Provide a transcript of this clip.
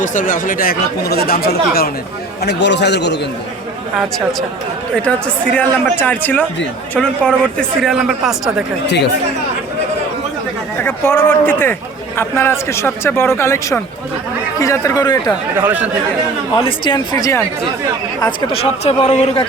বুঝতে পারবে আসলে এটা 1,15,000 দাম চালু কি কারণে, অনেক বড় সাইজের গরু কিন্তু। আচ্ছা আচ্ছা, তো এটা হচ্ছে সিরিয়াল নাম্বার 4 ছিল। জি। চলুন পরবর্তী সিরিয়াল নাম্বার 5টা দেখাই। ঠিক আছে। কাকা, পরবর্তীতে আপনার আজকে সবচেয়ে বড় কালেকশন কি জাতের গরু এটা? এটা হলস্টাইন থেকে। Holstein Friesian. আজকে তো সবচেয়ে বড় গরু কাকা।